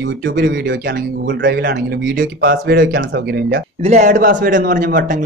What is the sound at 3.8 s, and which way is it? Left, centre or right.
Speech, right.